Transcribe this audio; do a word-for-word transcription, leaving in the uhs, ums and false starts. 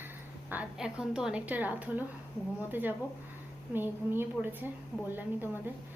আর এখন তো অনেকটা রাত হলো, ঘুমোতে যাব। মেয়ে ঘুমিয়ে পড়েছে, বললামই তোমাদের।